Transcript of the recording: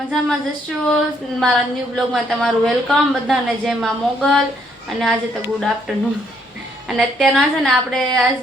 મજામાં જશો. મારા ન્યૂ બ્લોગમાં તમારું welcome. બધાને જય માં મોગલ. અને આજે તો ગુડ આફ્ટરનૂન. અને અત્યારના છે ને આપણે આજે.